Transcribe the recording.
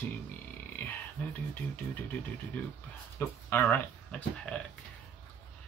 To me. Nope. All right, next pack.